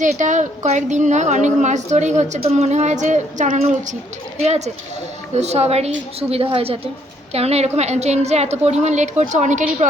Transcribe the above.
এটা কয়েকদিন নয়, অনেক মাস ধরেই হচ্ছে, তো মনে হয় যে জানানো উচিত, ঠিক আছে? তো সবারই সুবিধা হয় যাতে, কেননা এরকম ট্রেন যে এত পরিমাণ লেট করছে, অনেকেরই।